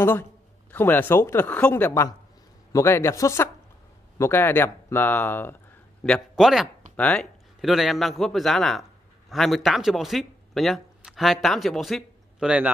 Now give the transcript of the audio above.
Thôi, không phải là xấu, tức là không đẹp bằng. Một cái đẹp xuất sắc, một cái đẹp mà đẹp quá đẹp. Đấy, thì đôi này em đang cung cấp với giá là 28 triệu bao ship đấy nhá, 28 triệu bao ship. Đôi này là.